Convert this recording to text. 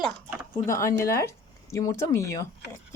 Burada anneler yumurta mı yiyor?